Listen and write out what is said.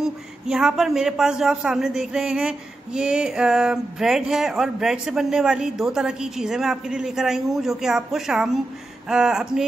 यहाँ पर मेरे पास जो आप सामने देख रहे हैं ये ब्रेड है और ब्रेड से बनने वाली दो तरह की चीज़ें मैं आपके लिए लेकर आई हूँ जो कि आपको शाम अपने।